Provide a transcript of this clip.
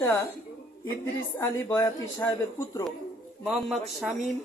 ইদ্রিস আলী বয়াতি সাহেবের পুত্র মোহাম্মদ শামীম।